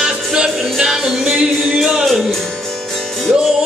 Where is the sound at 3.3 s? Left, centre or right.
Centre.